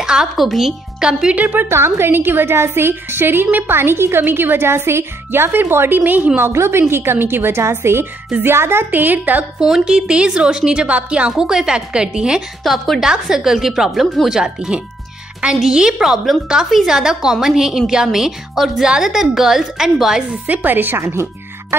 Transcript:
आपको भी कंप्यूटर पर काम करने की वजह से, शरीर में पानी की कमी की वजह से या फिर बॉडी में हीमोग्लोबिन की कमी की वजह से ज्यादा देर तक फोन की तेज रोशनी जब आपकी आंखों को इफेक्ट करती है तो आपको डार्क सर्कल की प्रॉब्लम हो जाती है। एंड ये प्रॉब्लम काफी ज्यादा कॉमन है इंडिया में और ज्यादातर girls and boys इससे परेशान हैं।